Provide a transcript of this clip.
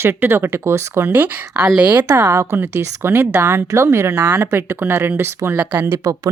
చెట్టుది ఒకటి కోసుకోండి. ఆ లేత ఆకును తీసుకొని దాంట్లో మీరు నానపెట్టుకున్న 2 స్పూన్ల కందిపప్పు.